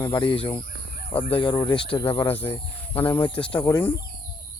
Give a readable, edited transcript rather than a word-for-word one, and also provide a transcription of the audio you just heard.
বাড়ি এসং, বাদ বাকি আরও রেস্টের ব্যাপার আছে। মানে আমি চেষ্টা করিম।